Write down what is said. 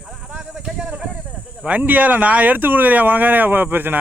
வண்டியால் நான் எடுத்து கொடுக்குறேன், உனக்கான பிரச்சனை.